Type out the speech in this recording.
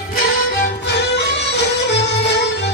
(no speech)